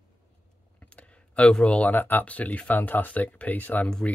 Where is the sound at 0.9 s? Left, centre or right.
Left.